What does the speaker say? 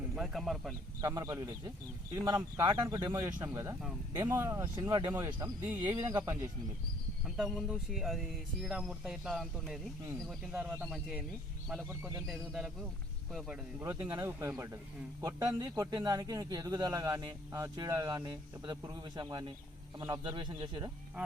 మాది కమ్మరపల్లి. కమ్మరపల్లి విలేజ్. ఇది మనం కాటన్కు డెమో చేసినాం కదా, డెమో షిన్వా డెమో చేసినాం. దీన్ని ఏ విధంగా పనిచేసింది మీకు? అంతకుముందు అది సీడా ముడత ఇట్లా అంటుండేది. ఇది కొట్టిన తర్వాత మంచిగా అయింది. మళ్ళీ ఒకటి కొద్దింత ఎదుగుదలకు ఉపయోగపడ్డది. గ్రోతింగ్ అనేది ఉపయోగపడ్డది. కొట్టిన దానికి మీకు ఎదుగుదల కానీ, చీడ కానీ, లేకపోతే పురుగు విషయం కానీ ఏమన్నా అబ్జర్వేషన్ చేసిరా?